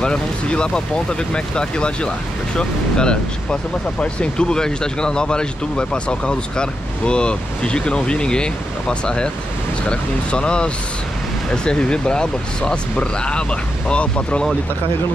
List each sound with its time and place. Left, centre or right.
0.0 s speech: centre